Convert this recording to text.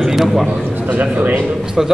Qua. Sta già fiorendo. Sta già.